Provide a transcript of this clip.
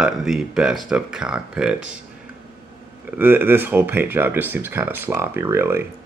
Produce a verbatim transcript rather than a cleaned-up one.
The best of cockpits. This whole paint job just seems kind of sloppy, really.